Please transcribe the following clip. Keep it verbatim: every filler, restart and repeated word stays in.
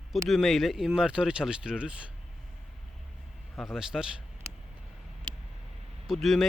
Bu düğme ile invertörü çalıştırıyoruz. Arkadaşlar. Bu düğme.